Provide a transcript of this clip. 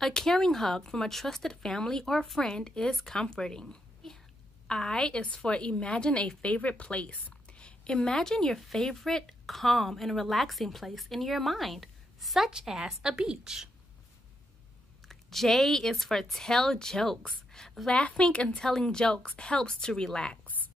A caring hug from a trusted family or friend is comforting. I is for imagine a favorite place. Imagine your favorite calm and relaxing place in your mind, such as a beach. J is for tell jokes. Laughing and telling jokes helps to relax.